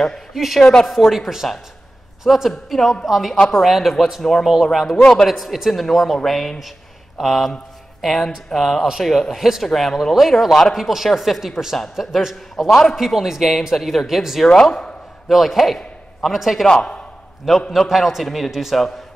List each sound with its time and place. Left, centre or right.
0.3 s speech: centre
0.6 s a man's voice: centre
0.8 s a man's voice: centre
4.2 s a man's voice: centre
8.5 s a man's voice: centre
12.6 s a man's voice: centre
12.9 s a man's voice: centre
14.4 s a man's voice: centre
15.2 s a man's voice: centre
16.6 s a man's voice: centre
17.5 s a man's voice: centre